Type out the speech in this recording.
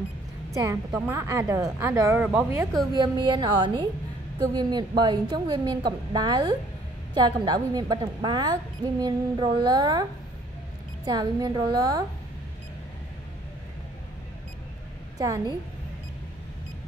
ចាបន្ទាប់មក other របស់វាគឺវាមាននេះគឺវាមាន3អញ្ចឹងវាមានកម្ដៅចាកម្ដៅវាមានបិទនិងបើកវាមាន roller ចាវាមាន roller ចានេះ។